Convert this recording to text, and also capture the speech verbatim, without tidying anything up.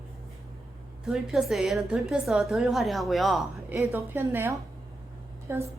덜 폈어요. 얘는 덜 펴서 덜 화려하고요. 얘도 폈네요. 폈,